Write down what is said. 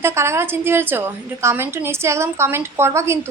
কারা কারা চিনতে পেরেছো একটু কমেন্টও নিশ্চয়ই একদম কমেন্ট করবা কিন্তু।